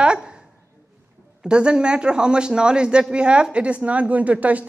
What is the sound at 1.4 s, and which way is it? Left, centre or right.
A woman's voice, centre.